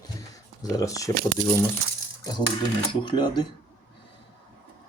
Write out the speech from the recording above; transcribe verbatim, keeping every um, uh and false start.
Зараз ще подивимось глибину шухляди.